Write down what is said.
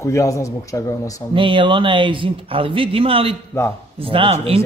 Kud ja znam zbog čega je ona sa mnom. Ne, jel ona je iz... Ali vidi, ima li... Da. Znam,